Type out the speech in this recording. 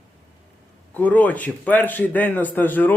Коротше, перший день на стажировці.